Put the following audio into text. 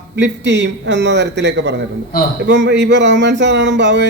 Uplift ചെയ്യും എന്ന തരത്തിലൊക്കെ പറഞ്ഞിട്ടുണ്ട്. ഇപ്പം ഇപ്പൊ റഹ്മാൻ സാറാണ് ബാബ.